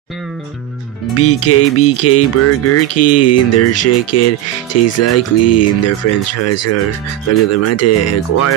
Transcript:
BK BK Burger King, their chicken tastes like clean, their French fries are like the romantic.